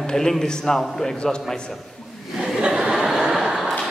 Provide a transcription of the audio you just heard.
Telling this now to exhaust myself.